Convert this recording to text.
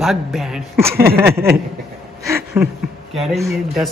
भाग बहन। कह रहे ये 10।